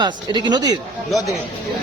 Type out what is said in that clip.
মাছ এটা কি নদীর? নদী।